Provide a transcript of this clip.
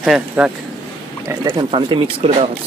হ্যাঁ রাখ। দেখেন পানিতে মিক্স করে দেওয়া হচ্ছে।